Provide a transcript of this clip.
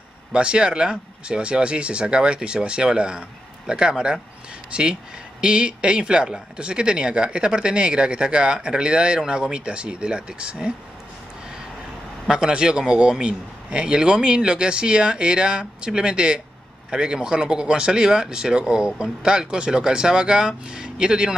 Vaciarla, se vaciaba así, se sacaba esto y se vaciaba la cámara, ¿sí? E inflarla. Entonces, ¿qué tenía acá? Esta parte negra que está acá, en realidad era una gomita así, de látex, ¿eh? Más conocido como gomín, ¿eh? Y el gomín lo que hacía era, simplemente había que mojarlo un poco con saliva o con talco, se lo calzaba acá, y esto tiene una